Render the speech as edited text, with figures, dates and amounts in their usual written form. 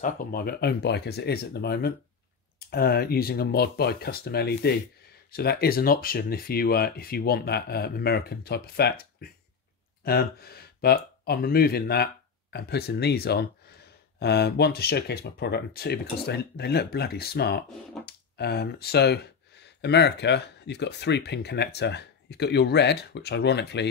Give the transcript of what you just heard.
Up on my own bike as it is at the moment, using a mod by CustomLED. So that is an option if you want that American type effect. But I'm removing that and putting these on. One, to showcase my product, and two, because they look bloody smart. So America, you've got 3-pin connector. You've got your red, which ironically